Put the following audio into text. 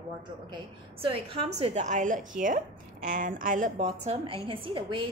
Wardrobe, okay? So it comes with the eyelet here and eyelet bottom, and you can see the way